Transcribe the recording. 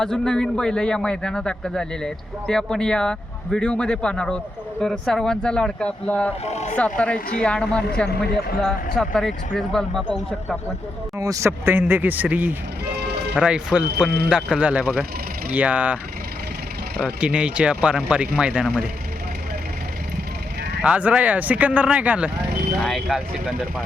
अजून नवीन बैल या मैदानात दाखल झालेले आहेत, ते आपण या व्हिडिओमध्ये पाहणार आहोत. तर सर्वांचा लाडका आपला साताऱ्याची आणमान शान म्हणजे आपला सातारा एक्सप्रेस बलमा पाहू शकता आपण. सप्तहिंद केसरी रायफल पण दाखल झालाय बघा या किन्हईच्या पारंपरिक मैदानामध्ये. आज सिकंदर नाही का आणलं? नाही, काल सिकंदर.